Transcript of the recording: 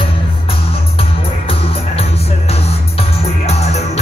Waiting for answers. We are the